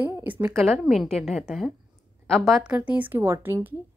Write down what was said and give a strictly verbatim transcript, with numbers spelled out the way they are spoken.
इसमें colour maintain रहता है। अब बात करते हैं इसकी वाटरिंग की।